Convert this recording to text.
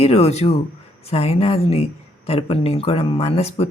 ఈరోజు సాయినాథుని తరపున నేను కూడా మనస్ఫూర్తి.